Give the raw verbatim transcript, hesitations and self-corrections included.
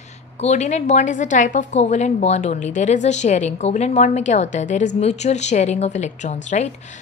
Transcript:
Coordinate bond is a type of covalent bond only. There is a sharing. Covalent bond में क्या होता है? There is mutual sharing of electrons, right?